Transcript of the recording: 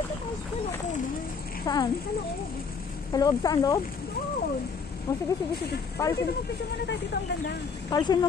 Saan? Sa loob. Sa loob? Saan loob? Doon. Oh, sige, sige, sige. Paalisin. Dito, magpicture muna tayo dito. Ang ganda. Paalisin mo.